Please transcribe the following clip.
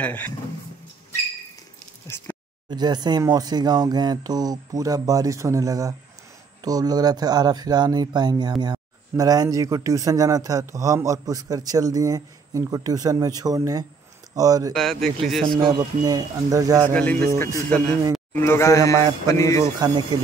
है। तो जैसे ही मौसी गांव गए तो पूरा बारिश होने लगा, तो अब लग रहा था आरा फिर आ नहीं पाएंगे हम यहाँ। नारायण जी को ट्यूशन जाना था तो हम और पुष्कर चल दिए इनको ट्यूशन में छोड़ने। और देख लीजिए ट्यूशन में अब अपने अंदर जा रहे हैं जो इस गली में हम लोग फिर हम आए पनीर रोल खाने के लिए।